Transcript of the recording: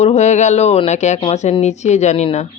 হয়ে গেল নাকি এক মাসের নিচে জানি না।